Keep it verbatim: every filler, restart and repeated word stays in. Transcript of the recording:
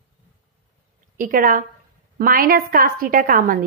ఇక్కడ minus cos theta common.